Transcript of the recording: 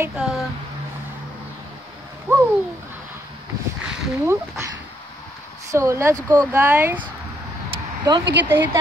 Woo. Ooh. So let's go, guys. Don't forget to hit that.